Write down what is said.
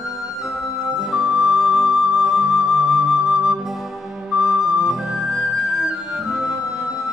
(no speech)